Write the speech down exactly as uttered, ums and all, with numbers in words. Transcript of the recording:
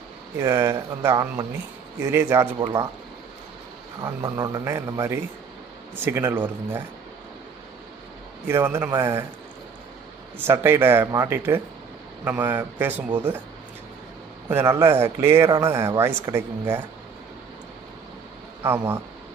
இதை வந்து ஆன் பண்ணி இதிலே சார்ஜ் போடலாம். ஆன் பண்ண உடனே இந்த மாதிரி சிக்னல் வருதுங்க. இதை வந்து நம்ம சட்டையில் மாட்டிட்டு நம்ம பேசும்போது கொஞ்சம் நல்ல கிளியரான வாய்ஸ் கிடைக்குங்க. ஆமாம்.